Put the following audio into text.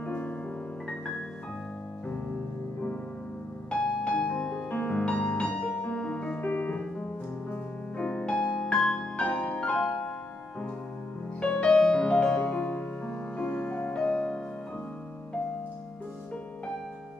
(no speech)